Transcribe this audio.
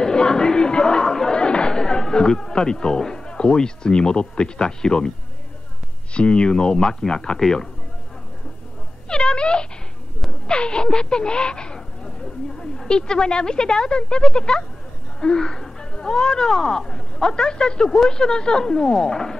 ぐったりと更衣室に戻ってきたヒロミ。親友のマキが駆け寄る。ヒロミ、大変だったね。いつものお店でおうどん食べてか。うん。あら、私たちとご一緒なさるの。